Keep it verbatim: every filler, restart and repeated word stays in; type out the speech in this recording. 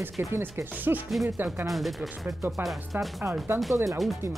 Es que tienes que suscribirte al canal de Tu Experto para estar al tanto de la última.